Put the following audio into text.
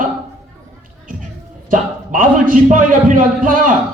자, 마술 지팡이가 필요한데 타랑아.